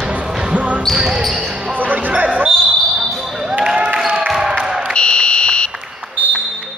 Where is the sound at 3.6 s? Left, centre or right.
Centre.